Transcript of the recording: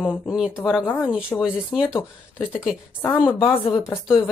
Ни творога, ничего здесь нету. То есть такой самый базовый простой.